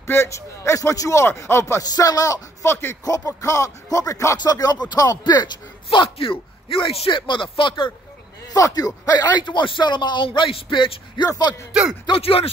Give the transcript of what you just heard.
Bitch. That's what you are. A sellout fucking corporate cocksucking Uncle Tom bitch. Fuck you. You ain't shit, motherfucker. Fuck you. Hey, I ain't the one selling my own race, bitch. You're fuck. Dude, don't you understand?